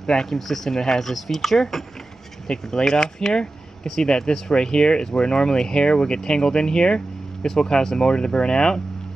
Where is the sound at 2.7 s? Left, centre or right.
Left.